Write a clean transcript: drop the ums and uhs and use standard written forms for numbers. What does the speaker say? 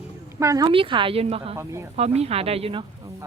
บ้านเขามีขายอยืนบ่คะ พอมีครับ พอมีหาได้อยู่เนาะ